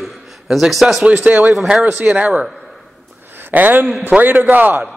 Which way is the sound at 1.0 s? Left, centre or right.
Centre.